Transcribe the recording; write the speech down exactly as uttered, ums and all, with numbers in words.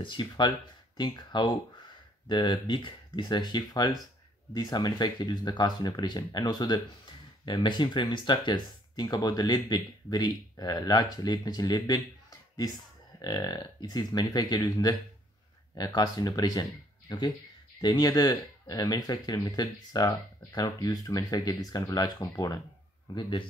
Ship hull. Think how the big these are ship hulls. These are manufactured using the casting operation. And also the uh, machine frame structures. Think about the lathe bed, very uh, large lathe machine lathe bed. This uh, this is manufactured using the uh, casting operation. Okay, the any other uh, manufacturing methods are cannot use to manufacture this kind of large component. Okay, that is.